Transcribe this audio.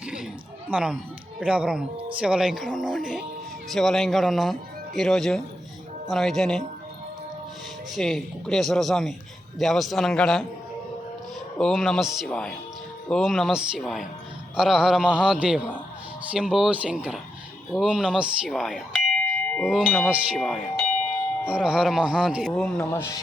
మనం పిఠాపురం శివాలయం కాడ ఉన్నామండి. శివాలయం కాడ ఉన్నాం. ఈరోజు మనమైతేనే శ్రీ కుక్కుటేశ్వర స్వామి దేవస్థానం కాడ. ఓం నమ శివాయ, ఓం నమ శివాయ, హర హర మహాదేవ శంభో శంకర, ఓం నమ శివాయ, ఓం నమ శివాయ, హర హర మహాదేవ, ఓం నమ.